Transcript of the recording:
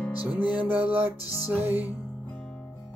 So in the end I'd like to say.